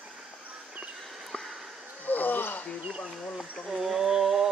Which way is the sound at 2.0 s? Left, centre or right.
Left.